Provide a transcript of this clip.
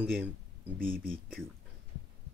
元 BBQ。